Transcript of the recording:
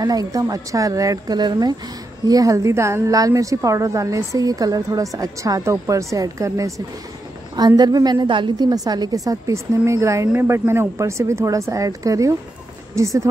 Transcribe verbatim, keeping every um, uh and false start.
ना एकदम अच्छा रेड कलर में। ये हल्दी डाल, लाल मिर्ची पाउडर डालने से ये कलर थोड़ा सा अच्छा आता ऊपर से ऐड करने से। अंदर भी मैंने डाली थी मसाले के साथ पीसने में, ग्राइंड में, बट मैंने ऊपर से भी थोड़ा सा ऐड करी हूँ, जिससे थोड़ा।